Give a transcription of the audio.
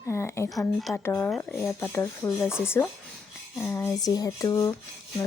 এইখন পাটৰ, এয়া পাটৰ ফুল বাচিছোঁ। যিহেতু।